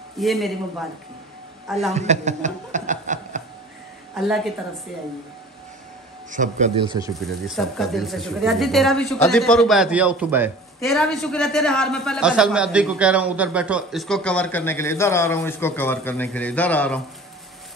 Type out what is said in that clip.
ये मेरी मुबारक है, अल्हम्दुलिल्लाह, अल्लाह की तरफ से आई है। सबका दिल से शुक्रिया जी, सबका दिल से शुक्रिया। अद्दी तेरा भी शुक्रिया। अद्दी परू बैठ या उठू बैठ, तेरा भी शुक्रिया। तेरे हार में पहले असल में अद्दी को कह रहा हूँ उधर बैठो, इसको कवर करने के लिए इधर आ रहा हूँ, इसको कवर करने के लिए इधर आ रहा हूँ।